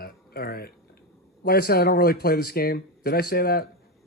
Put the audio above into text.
All right. Like I said, I don't really play this game. Did I say that?